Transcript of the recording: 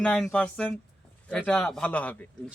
9% এটা ভালো হবে।